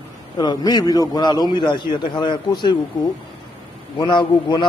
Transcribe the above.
အဲ့တော့မေ့ပြီးတော့ဂုဏလုံးမိတာရှိတယ်။တခါတည်းကိုယ်စိတ်ကိုကိုဂုဏကိုဂုဏ။